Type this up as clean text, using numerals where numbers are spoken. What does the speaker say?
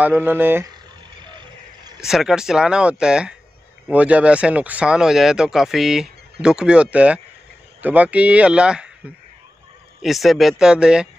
उन्होंने सर्किट चलाना होता है, वो जब ऐसे नुकसान हो जाए तो काफ़ी दुख भी होता है। तो बाकी अल्लाह इससे बेहतर दे।